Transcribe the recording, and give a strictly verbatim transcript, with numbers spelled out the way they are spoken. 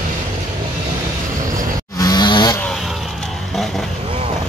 (no speech)